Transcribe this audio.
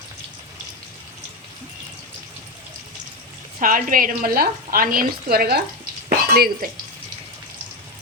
Salt వేయడం వల్ల onions త్వరగా వేగుతాయి.